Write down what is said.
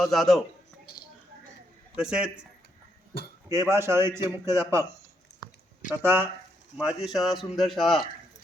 जाधव, तसेच केबा शाळेचे मुख्याध्यापक तथा माझी शाळा सुंदर शाळा.